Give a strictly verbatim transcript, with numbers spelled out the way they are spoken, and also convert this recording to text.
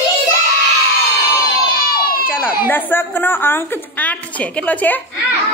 ચલો, દશકનો અંક આઠ છે. કેટલો છે?